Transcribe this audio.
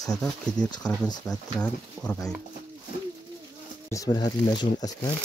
هذا كيدير تقريبا 7 دراهم و40. بالنسبة لهذا المعجون الأسنان.